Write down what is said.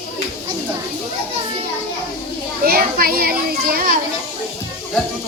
એ ભાઈ.